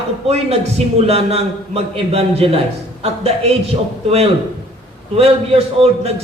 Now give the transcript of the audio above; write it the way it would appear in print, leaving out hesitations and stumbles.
Ako po'y nagsimula ng mag-evangelize at the age of 12. 12 years old,